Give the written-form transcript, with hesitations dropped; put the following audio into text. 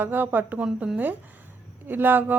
పట్టుకుంటుంది. ఇలాగ.